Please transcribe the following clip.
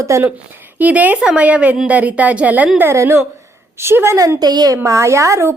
ಇದೇ ಸಮಯವೆಂದರಿತ ಜಲಂಧರನು ಶಿವನಂತೆಯೇ ಮಾಯಾರೂಪ.